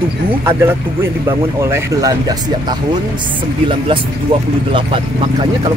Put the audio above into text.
Tugu adalah tugu yang dibangun oleh Belanda sejak tahun 1928. Makanya kalau